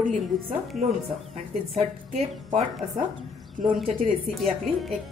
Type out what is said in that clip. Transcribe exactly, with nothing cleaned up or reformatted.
लिंबूचं लोणचं आणि ते झटकेपट असं लोणच्याची रेसिपी आपली एक.